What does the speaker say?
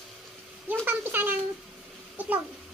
Yung pampisa ng itlog.